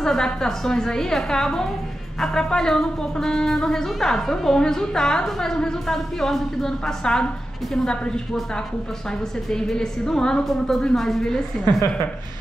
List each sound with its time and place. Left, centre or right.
0.0 s speech: centre
9.5 s speech: centre